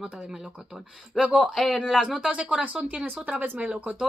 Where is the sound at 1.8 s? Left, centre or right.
Centre.